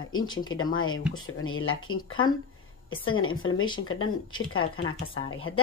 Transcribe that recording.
Injinkii dhammaaya uu ku soconayay, laakiin kan isagana inflammationka dhan jirkaaga kanaa ka saaray.